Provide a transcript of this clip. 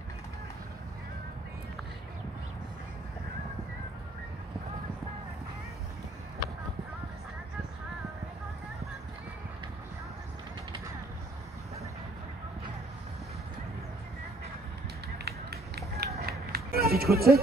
Всичко.